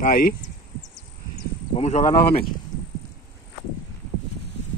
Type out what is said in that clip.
Tá aí. Vamos jogar novamente.